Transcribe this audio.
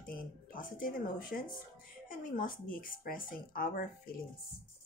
Positive emotions, and we must be expressing our feelings.